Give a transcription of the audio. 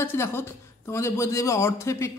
দেখো তোমাদের বইতে দেবে অর্থ।